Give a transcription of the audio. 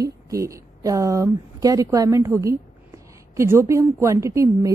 कि क्या रिक्वायरमेंट होगी कि जो भी हम क्वांटिटी।